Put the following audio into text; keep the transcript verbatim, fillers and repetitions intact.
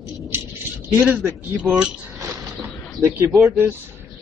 Here is the keyboard. The keyboard is.